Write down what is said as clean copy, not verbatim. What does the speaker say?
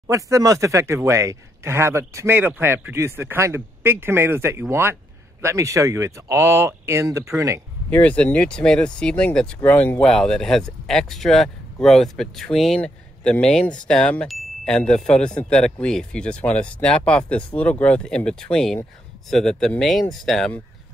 What's the most effective way to have a tomato plant produce the kind of big tomatoes that you want? Let me show you. It's all in the pruning. Here is a new tomato seedling that's growing well, that has extra growth between the main stem and the photosynthetic leaf. You just want to snap off this little growth in between so that the main stem